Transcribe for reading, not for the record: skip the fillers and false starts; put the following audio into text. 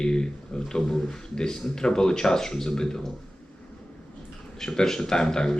То був десь, ну, треба було час, щоб забити гол. Що перший тайм так.